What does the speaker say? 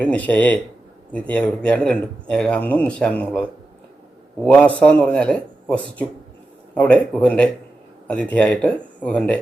നിശയെ ദ്വിതീയ വിഭക്തിയാണ് രണ്ടും, ഏകാമെന്നും നിശാമെന്നുള്ളത്. ഉവാസ എന്ന് പറഞ്ഞാൽ വസിച്ചു. അവിടെ ഗുഹന്റെ അതിഥിയായിട്ട് ഗുഹന്റെ.